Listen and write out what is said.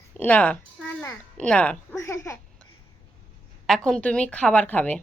না না, এখন তুমি খাবার খাবে।